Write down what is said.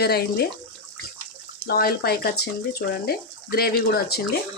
అయింది, ఆయిల్ పైకి వచ్చింది చూడండి, గ్రేవీ కూడా వచ్చింది.